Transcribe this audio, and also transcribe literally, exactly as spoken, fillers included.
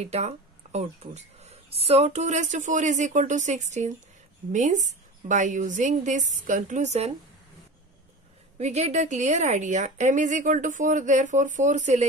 Data outputs. So two raised to four is equal to sixteen means by using this conclusion we get a clear idea m is equal to four, therefore four select.